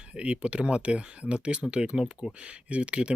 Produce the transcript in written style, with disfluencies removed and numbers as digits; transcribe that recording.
І потримати натиснутою кнопку із відкритим.